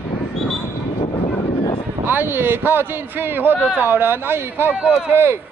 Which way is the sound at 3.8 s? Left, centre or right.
Right.